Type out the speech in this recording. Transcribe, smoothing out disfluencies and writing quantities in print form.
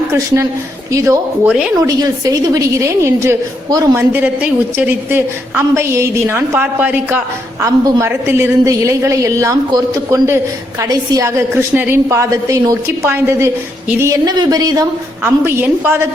கிருஷ்ணன். இதோ ஒரே நொடியில் செய்து விடுகிறேன் என்று ஒரு மந்திரத்தை உச்சரித்து அம்பை எய்தினான் பார்பாரிகா. அம்பு மரத்திலிருந்து இலைகளை எல்லாம் கோர்த்து கொண்டு கடைசியாக கிருஷ்ணரின் பாதத்தை நோக்கி பாய்ந்தது. இது என்ன விபரீதம்? அம்பு என் பாதத்தை